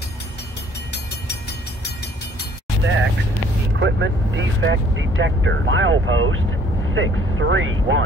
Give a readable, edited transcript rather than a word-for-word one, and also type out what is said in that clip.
X, equipment defect detector, milepost 631.